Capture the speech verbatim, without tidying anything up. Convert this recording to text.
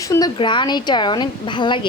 সুন্দর গ্রান, এইটার অনেক ভাল লাগে।